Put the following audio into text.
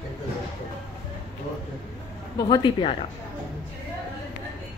बहुत ही प्यारा।